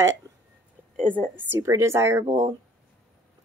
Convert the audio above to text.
That isn't super desirable.